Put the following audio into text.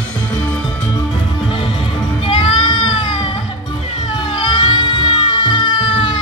娘。